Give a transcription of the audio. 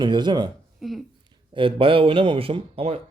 Oynayacağız değil mi? Evet, bayağı oynamamışım ama.